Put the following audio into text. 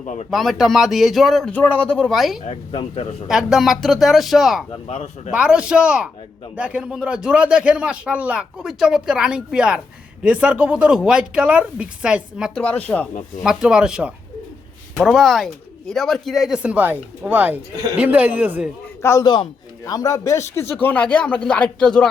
বামেরটা মাদি। এই জোড়াটা কত পড়বে ভাই? একদম 1300 টাকা। একদম মাত্র 1300। যান 1200 টাকা। 1200। একদম। দেখেন বন্ধুরা, জোড়া দেখেন, মাশাআল্লাহ, খুবই চমৎকার running pair racer কবুতর, white colour, big size, মাত্র 1200। মাত্র। মাত্র 1200। বড় ভাই, এটা আবার কি দিতেছেন ভাই? ও ভাই, ডিম দেখাই দিতেছে কালদম। আমরা বেশ কিছুক্ষণ আগে আমরা কিন্তু আরেকটা জোড়া।